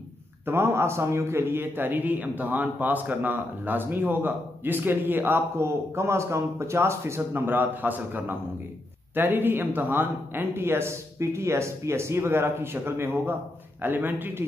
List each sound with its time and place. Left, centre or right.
0.5 s a man's voice: right